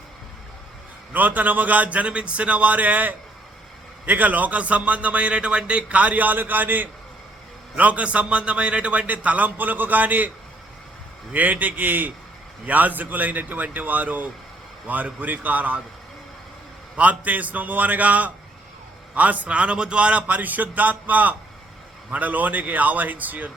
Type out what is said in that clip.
నూతనముగా జన్మించిన వారే ఇక లోక సంబంధమైనటువంటి కార్యాలు కానీ, లోక సంబంధమైనటువంటి తలంపులకు కానీ వేటికి యాజకులైనటువంటి వారు గురి కారాదు. బాప్తిస్మము అనగా ఆ స్నానము ద్వారా పరిశుద్ధాత్మ మనలోనికి ఆవహించి.